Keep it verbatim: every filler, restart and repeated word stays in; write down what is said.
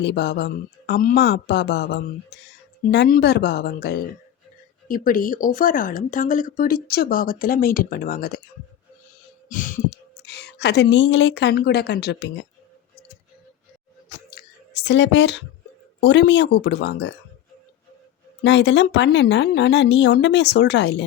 பாவம், அம்மா அப்பா பாவம், நண்பர் பாவங்கள், இப்படி ஒவ்வொரு ஆளும் தங்களுக்கு பிடிச்ச பாவத்தில் மெயின்டைன் பண்ணுவாங்க. அது அதை நீங்களே கண் கூட கண்டிருப்பீங்க. சில பேர் உரிமையாக கூப்பிடுவாங்க, நான் இதெல்லாம் பண்ணேன்னா ஆனால் நீ ஒன்றுமே சொல்கிறா இல்லை.